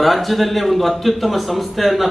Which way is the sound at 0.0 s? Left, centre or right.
Centre.